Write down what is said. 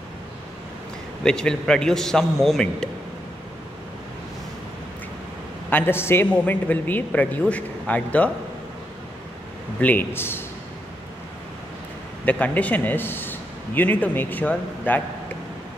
which will produce some moment, and the same moment will be produced at the blades. The condition is you need to make sure that